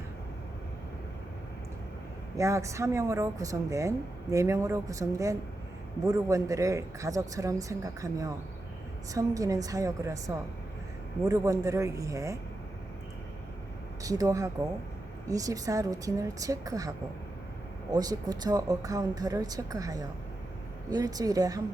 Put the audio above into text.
약 4명으로 구성된, 4명으로 구성된 무릎원들을 가족처럼 생각하며 섬기는 사역으로서 무릎원들을 위해 기도하고 24 루틴을 체크하고 59초 어카운트를 체크하여 일주일에 한